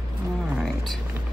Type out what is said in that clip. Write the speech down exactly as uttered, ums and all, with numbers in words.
All right.